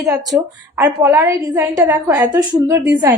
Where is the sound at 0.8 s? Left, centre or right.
Centre.